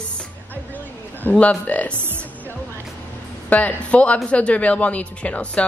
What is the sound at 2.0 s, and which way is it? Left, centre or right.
Speech, right.